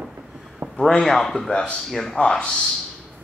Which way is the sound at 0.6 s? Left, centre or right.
Right.